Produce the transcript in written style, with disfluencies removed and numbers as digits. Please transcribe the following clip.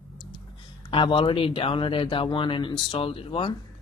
I've already downloaded that one and installed it one.